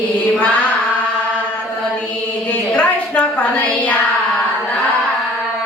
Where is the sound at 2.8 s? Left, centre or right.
Left.